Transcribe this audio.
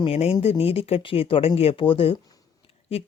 இணைந்து நீதிக்கட்சியை தொடங்கிய போது.